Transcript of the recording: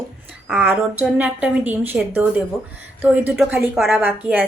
আর ওর জন্য একটা আমি ডিম সেদ্ধও দেবো। তো ওই দুটো খালি করা বাকি আছে।